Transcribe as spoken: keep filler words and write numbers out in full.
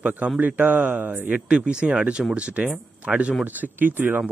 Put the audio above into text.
இப்போ கம்ப்ளீட்டாக எட்டு பீஸையும் அடித்து முடிச்சுட்டேன். அடித்து முடிச்சு கீத்துளிலாம்.